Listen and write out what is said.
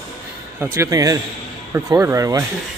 That's a good thing I hit record right away.